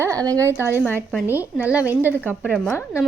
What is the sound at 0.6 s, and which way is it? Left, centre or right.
Speech, right.